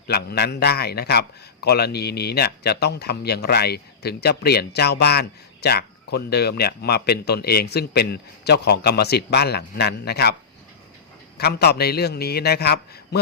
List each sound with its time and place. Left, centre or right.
0.1 s speech: left
11.3 s speech: left